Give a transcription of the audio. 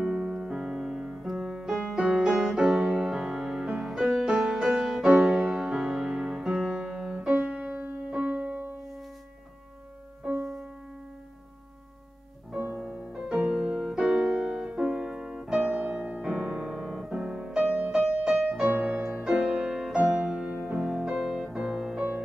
(no speech)